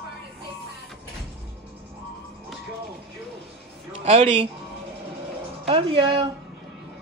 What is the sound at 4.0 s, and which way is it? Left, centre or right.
Speech, right.